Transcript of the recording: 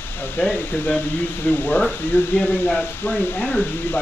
Okay, it can then be used to do work. So you're giving that spring energy by